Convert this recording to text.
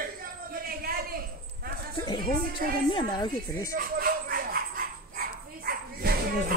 Εγώ ξέρω για μία μέρα, όχι τρεις.